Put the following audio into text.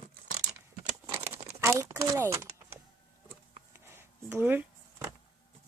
아이클레이, 물.